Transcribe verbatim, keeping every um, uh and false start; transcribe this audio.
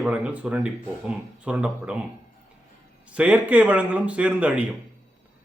வளங்கள் சுரண்டி போகும், சுரண்டப்படும். செயற்கை வளங்களும் சேர்ந்து அழியும்.